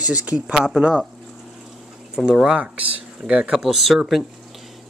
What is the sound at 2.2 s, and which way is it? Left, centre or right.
Speech, centre.